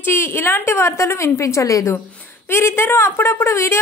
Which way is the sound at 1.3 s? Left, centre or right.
Left.